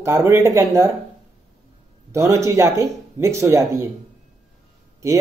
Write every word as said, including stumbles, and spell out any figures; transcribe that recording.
Carburettor के अंदर दोनों चीज आके मिक्स हो जाती हैं।